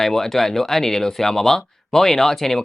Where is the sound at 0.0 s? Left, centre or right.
Centre.